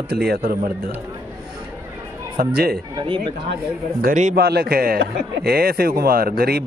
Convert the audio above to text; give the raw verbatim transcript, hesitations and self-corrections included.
लिया करो मर्द, समझे? गरीब गरीब बालक है ए शिव कुमार, गरीब।